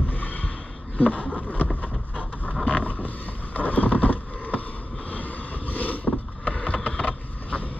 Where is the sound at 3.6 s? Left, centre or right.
Left.